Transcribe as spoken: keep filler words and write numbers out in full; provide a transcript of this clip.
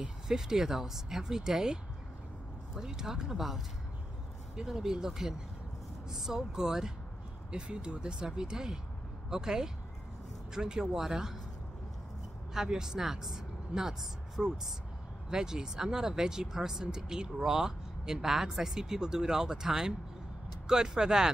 fifty of those every day? What are you talking about? You're gonna be looking so good if you do this every day, okay? Drink your water, have your snacks, nuts, fruits, veggies. I'm not a veggie person to eat raw in bags. I see people do it all the time. Good for them.